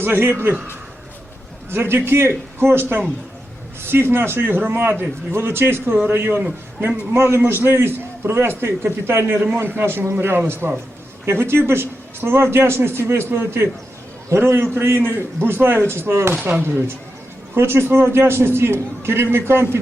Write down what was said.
Загиблих. Завдяки коштам всіх нашої громади і Волочиського району ми мали можливість провести капітальний ремонт нашого меморіалу слави. Я хотів би ж слова вдячності висловити Герою України Буслаю Вячеславу Олександровичу. Хочу слова вдячності керівникам.